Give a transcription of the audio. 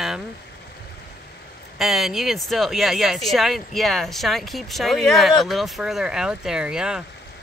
And you can still, yeah, shine, keep shining that a little further out there, yeah.